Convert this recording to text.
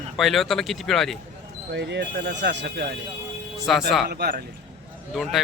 पहिल्या त्याला किती पिळाली? पहिले त्याला सहा सहा पिळाले. सहा सहा. 12 लिटर. दोन टाइम.